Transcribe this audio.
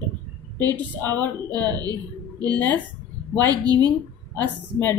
Treats our illness by giving us medicine.